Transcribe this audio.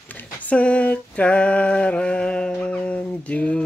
Sekarang juga.